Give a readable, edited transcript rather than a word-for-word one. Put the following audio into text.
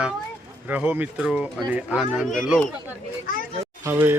રહો મિત્રો અને આનંદ લો. હવે.